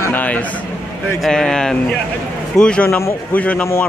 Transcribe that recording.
Nice. Thanks, and who's your number one?